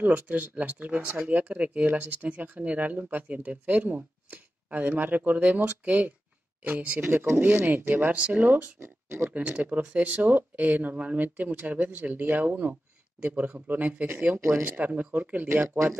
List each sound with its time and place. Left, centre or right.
0.0 s speech: right
8.8 s speech: right
9.3 s speech: right
14.6 s speech: right